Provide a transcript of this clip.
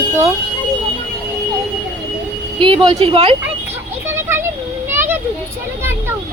তো কি বলছিস বল? এখানে খালি মেয়েকে ঢুকু, ছেলেকে একটাও।